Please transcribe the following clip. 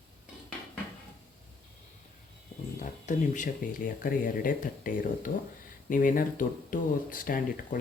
ಒಂದು 10 ನಿಮಿಷ ಬೇಯಲಿ, ಯಾಕಂದರೆ ಎರಡೇ ತಟ್ಟೆ ಇರೋದು. ನೀವೇನಾದ್ರು ದೊಡ್ಡ ಸ್ಟ್ಯಾಂಡ್ ಇಟ್ಕೊಳ್ಳೋ.